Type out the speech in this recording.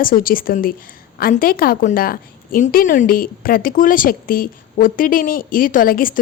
సూచిస్తుంది. అంతేకాకుండా ఇంటి నుండి ప్రతికూల శక్తి, ఒత్తిడిని ఇది తొలగిస్తుంది.